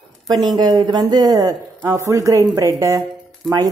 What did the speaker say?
இப்போ நீங்கள் இது வந்து full grain bread, மைதா.